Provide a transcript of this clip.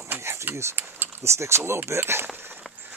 I have to use the sticks a little bit.